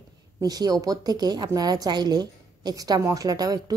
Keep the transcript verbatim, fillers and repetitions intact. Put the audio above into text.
মিশিয়ে ওপর থেকে আপনারা চাইলে এক্সট্রা মশলাটাও একটু।